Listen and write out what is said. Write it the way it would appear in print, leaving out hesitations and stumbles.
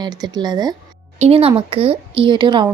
എടുത്തിട്ടുള്ളത്. ഇനി നമുക്ക് ഈ ഒരു റൗണ്ട്